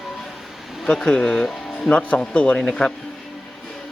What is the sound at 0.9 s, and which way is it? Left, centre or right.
Speech, centre.